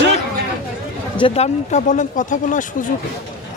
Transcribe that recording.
যে দামটা বলেন, কথা বলার সুযোগ।